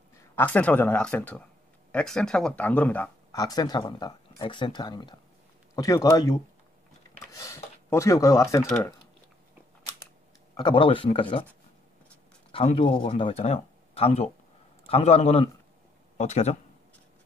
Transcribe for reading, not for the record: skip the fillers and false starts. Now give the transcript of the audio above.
악센트라고 하잖아요. 악센트. 액센트라고 안 그럽니다. 악센트라고 합니다. 액센트 아닙니다. 어떻게 할까요? 어떻게 할까요? 악센트를. 아까 뭐라고 했습니까, 제가? 강조한다고 했잖아요. 강조. 강조하는 거는 어떻게 하죠?